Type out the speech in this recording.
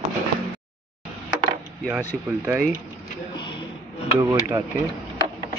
यहाँ से खुलता है ये, दो बोल्ट आते हैं।